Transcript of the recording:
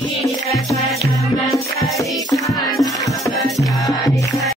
कदम।